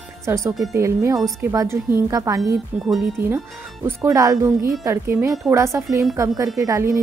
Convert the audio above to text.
सरसों के तेल में। और उसके बाद जो हींग का पानी घोली थी ना उसको डाल दूँगी तड़के में। थोड़ा सा फ्लेम कम करके डाली, नहीं।